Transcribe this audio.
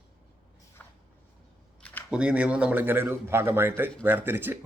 പുതിയ നിയമം നമ്മളിങ്ങനെ ഒരു ഭാഗമായിട്ട് വേർതിരിച്ച്.